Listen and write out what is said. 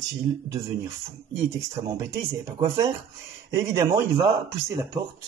Devenir fou. Il est extrêmement embêté, il ne savait pas quoi faire. Et évidemment, il va pousser la porte.